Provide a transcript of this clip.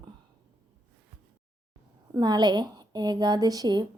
നാളെ ഏകാദശി.